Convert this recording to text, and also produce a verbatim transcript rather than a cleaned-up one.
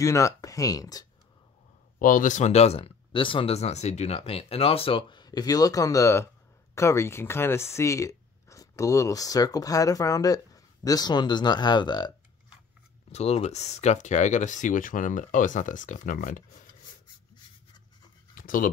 Do not paint. Well, this one doesn't. This one does not say do not paint. And also, if you look on the cover, you can kind of see the little circle pad around it. This one does not have that. It's a little bit scuffed here. I gotta see which one I'm... Oh, it's not that scuffed. Never mind. It's a little